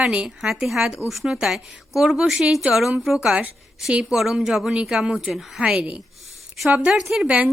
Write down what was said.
হাতে হাত উষ্ণতায় করব সেই চরম প্রকাশ, সেই পরম যবনিকা মোচন। হায় রে। শব্দার্থের।